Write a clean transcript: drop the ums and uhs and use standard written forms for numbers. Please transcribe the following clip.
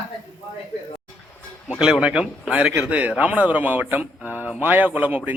மக்களே வணக்கம். நான் இருக்கிறது ராமநாதபுரம் மாவட்டம் மாயாகுளம்.